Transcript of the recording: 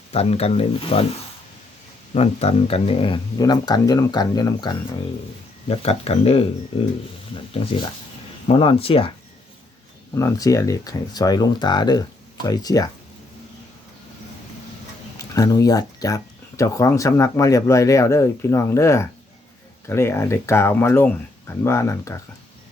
ตันกันเลยตอน นอนตันกันนี่เอออยู่น้ำกันอยู่น้ำกันอยู่น้ำกันเอออย่ากัดกันเด้อเออนั่นจังซี่ล่ะ มานอนเสีย มานอนเสียเลขให้ซอยลงตาเด้อซอยเสีย อนุญาตจากเจ้าของสำนักมาเรียบร้อยแล้วเด้อพี่น้องเด้อ ก็เลยอาได้กล่าวมาลงกันว่านั่นก็